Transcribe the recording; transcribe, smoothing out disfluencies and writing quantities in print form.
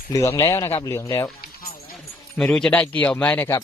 เหลืองแล้วนะครับ เหลืองแล้ว ไม่รู้จะได้เกี่ยวไหมนะครับ